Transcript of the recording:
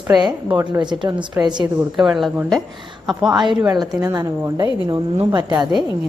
Spray ബോട്ടിൽ വെച്ചിട്ട് ഒന്ന് spray ചെയ്ത് കൊടുക്കുക വെള്ളം കൊണ്ട്. അപ്പോൾ ആ ഒരു വെള്ളത്തിന്റെ നനവ് കൊണ്ട് ഇതിനൊന്നും പറ്റാതെ ഇങ്ങനെ.